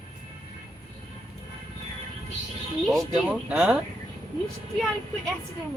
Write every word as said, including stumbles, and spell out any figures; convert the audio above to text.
বল কেমন? হ্যাঁ, মিষ্টি আর একটু অ্যাসিডের।